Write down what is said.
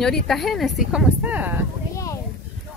Señorita Génesis, ¿cómo está? Bien.